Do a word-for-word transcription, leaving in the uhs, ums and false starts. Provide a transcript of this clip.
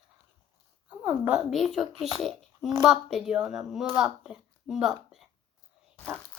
Ama birçok kişi Mbappe diyor ona. Mbappe. Mbappe. Ya.